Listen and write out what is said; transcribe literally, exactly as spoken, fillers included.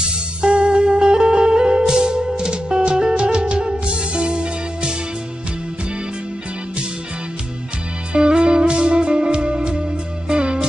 (no speech)